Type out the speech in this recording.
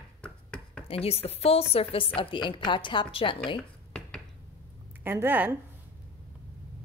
And use the full surface of the ink pad, tap gently. And then